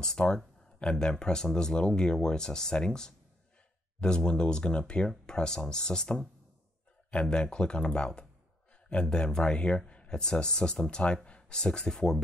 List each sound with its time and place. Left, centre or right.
0.0 s speech: centre